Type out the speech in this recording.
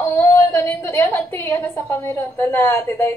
All, kanindot. Yan ate, yan sa camera. Ito na, Ate Day.